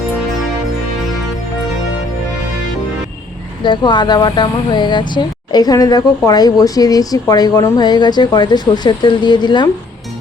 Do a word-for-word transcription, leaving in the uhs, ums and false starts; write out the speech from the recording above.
দেখো আদা বাটা আমার হয়ে গেছে। এখানে দেখো কড়াই বসিয়ে দিয়েছি, কড়াই গরম হয়ে গেছে, কড়াইতে সর্ষের তেল দিয়ে দিলাম।